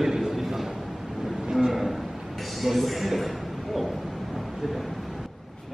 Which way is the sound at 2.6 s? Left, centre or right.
Centre.